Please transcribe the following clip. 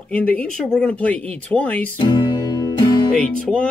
In the intro, we're going to play E twice, A twice.